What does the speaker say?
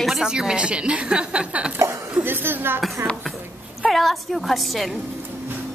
What is your mission? This is not counseling. All right, I'll ask you a question.